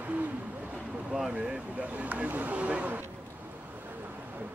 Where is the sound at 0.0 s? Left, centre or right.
Right.